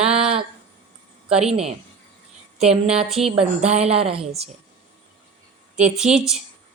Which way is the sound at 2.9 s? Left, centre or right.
Centre.